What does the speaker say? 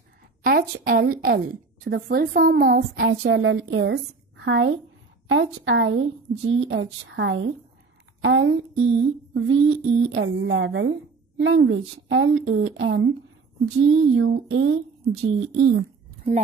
HLL. So the full form of HLL is high, HIGH high, LEVEL level, language LANGUAGE.